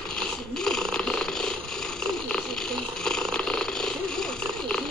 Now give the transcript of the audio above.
是你有能力才有钱，这一点是非常重要的。所以如果真的有机会。